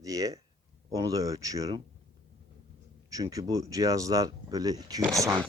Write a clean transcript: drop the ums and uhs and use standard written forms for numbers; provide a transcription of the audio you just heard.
Diye onu da ölçüyorum. Çünkü bu cihazlar böyle 2-3 santim.